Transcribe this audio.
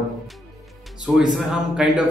सो इसमें हम kind of.